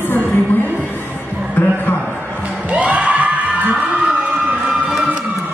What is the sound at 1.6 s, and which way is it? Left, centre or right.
Music, left.